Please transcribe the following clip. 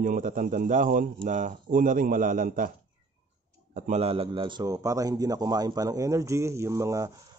Yung matatandang dahon na una ring malalanta at malalaglag. So para hindi na kumain pa ng energy, yung mga